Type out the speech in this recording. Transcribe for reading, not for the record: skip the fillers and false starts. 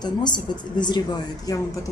Носа вызревает. Я вам потом.